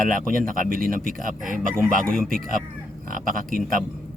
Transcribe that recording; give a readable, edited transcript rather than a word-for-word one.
Akala ko niyan nakabili ng pick up, eh bagong-bago yung pick up. Napakakintab.